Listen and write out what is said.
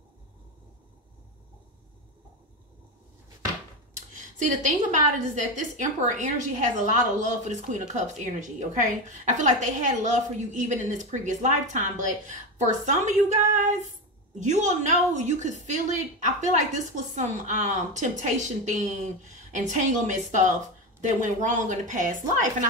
See, the thing about it is that this Emperor energy has a lot of love for this Queen of Cups energy, okay? I feel like they had love for you even in this previous lifetime, but for some of you guys, you will know, you could feel it. I feel like this was some temptation thing, entanglement stuff that went wrong in the past life. And I